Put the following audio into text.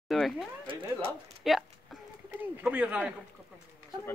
Door. Ben je in Nederland? Ja. Kom hier, Ryan. Kom, kom, kom.